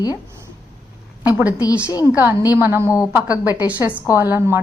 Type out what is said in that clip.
ఇప్పుడు తీసి ఇంకా అన్నీ మనము పక్కకు పెట్టేసేసుకోవాలన్నమాట.